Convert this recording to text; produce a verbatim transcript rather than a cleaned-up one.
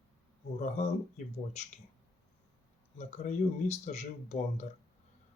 Ураган і бочки. На краю міста жив бондар.